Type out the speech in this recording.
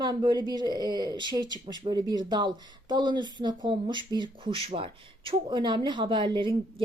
Böyle bir şey çıkmış, böyle bir dal. Dalın üstüne konmuş bir kuş var. Çok önemli haberlerin.